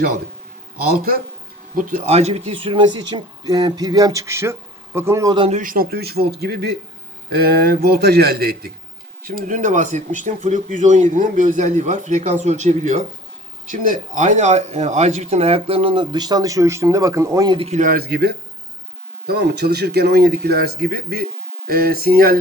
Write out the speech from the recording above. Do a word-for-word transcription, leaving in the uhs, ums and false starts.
Aldık. Altı bu I G B T sürmesi için e, P W M çıkışı. Bakın, oradan da üç nokta üç volt gibi bir e, voltaj elde ettik. Şimdi dün de bahsetmiştim. Fluke yüz on yedinin bir özelliği var. Frekans ölçebiliyor. Şimdi aynı e, I G B T'nin ayaklarını dıştan dışa ölçtüğümde bakın on yedi kilohertz gibi, tamam mı? Çalışırken on yedi kilohertz gibi bir e, sinyal.